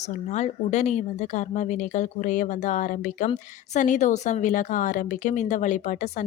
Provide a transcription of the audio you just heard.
சொன்னால் உடனே வந்து கர்ம வினைகள் குறைய வந்து ஆரம்பிக்கும். சனி தோஷம் விலக ஆரம்பிக்கும். இந்த வழிபாட்டை.